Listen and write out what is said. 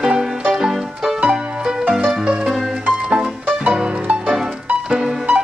(no speech)